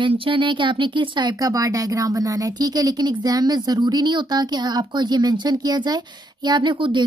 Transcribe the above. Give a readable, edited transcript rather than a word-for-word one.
Mention है कि आपने किस टाइप का बार डायग्राम बनाना है, ठीक है। लेकिन एग्जाम में ज़रूरी नहीं होता कि आपको ये मेंशन किया जाए, या आपने खुद देख।